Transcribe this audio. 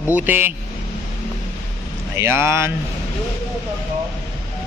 Buti. Ayan.